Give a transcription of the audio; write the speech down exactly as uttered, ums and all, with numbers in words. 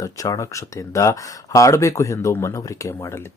ಚಾಣಾಕ್ಷತೆಯಿಂದ ಆಡಬೇಕು ಎಂದು ಮನವರಿಕೆ ಮಾಡಲಿದ್ದಾರೆ.